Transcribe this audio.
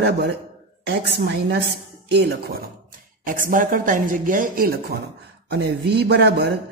બરાબર x minus એ લખવાનો, x bar કરતા એની જગ્યાએ એ લખવાનો અને વી બરાબર.